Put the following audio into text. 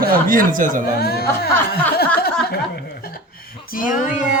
위에는 진짜 잘 나왔는데. 지우야.